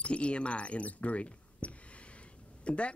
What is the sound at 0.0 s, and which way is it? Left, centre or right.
Speech, left.